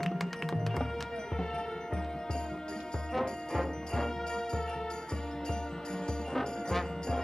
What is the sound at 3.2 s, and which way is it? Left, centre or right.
Music, centre.